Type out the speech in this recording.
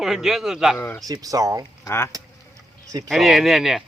เยอะสุดอะ เออ 12 ฮะ 12 เนี่ย